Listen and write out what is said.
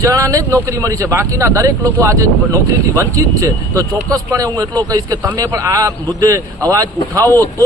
જણાને જ નોકરી મળી છે, બાકીના દરેક લોકો આજે નોકરીથી વંચિત છે. તો ચોક્કસપણે હું એટલો કહીશ કે તમે પણ આ મુદ્દે અવાજ ઉઠાવો તો.